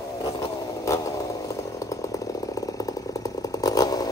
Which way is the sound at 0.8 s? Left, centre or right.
Left.